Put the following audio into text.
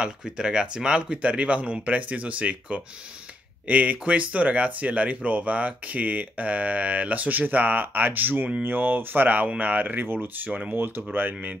Malcuit, ragazzi, Malcuit arriva con un prestito secco. E questo, ragazzi, è la riprova che la società a giugno farà una rivoluzione, molto probabilmente.